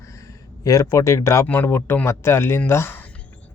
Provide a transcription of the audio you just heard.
ಏರ್ಪೋರ್ಟಿಗೆ drop ಮಾಡಿಬಿಟ್ಟು ಮತ್ತೆ ಅಲ್ಲಿಂದ.